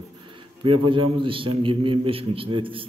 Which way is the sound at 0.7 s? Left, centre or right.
Centre.